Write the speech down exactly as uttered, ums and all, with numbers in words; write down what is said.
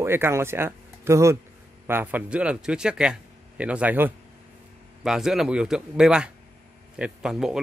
E căng nó sẽ thưa hơn, và phần giữa là chứa chiếc kèn thì nó dày hơn, và giữa là một biểu tượng bê ba. Thì toàn bộ.